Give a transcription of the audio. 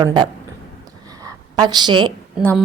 പക്ഷേ.